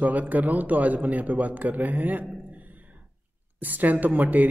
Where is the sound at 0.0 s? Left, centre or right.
Right.